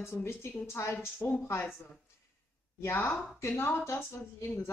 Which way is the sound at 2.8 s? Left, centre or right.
Left.